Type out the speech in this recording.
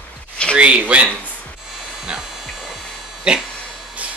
3 wins. No.